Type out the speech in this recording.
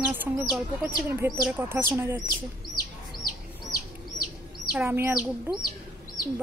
সঙ্গে গল্প করছে, কিন্তু ভেতরে কথা শোনা যাচ্ছে। আর আমি আর গুড্ডু।